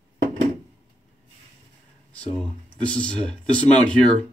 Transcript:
So this is this amount here.